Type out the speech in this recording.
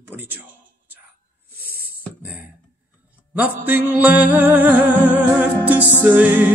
뿐이죠. 자, 네. Nothing left to say.